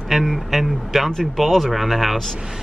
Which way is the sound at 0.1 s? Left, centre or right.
Centre.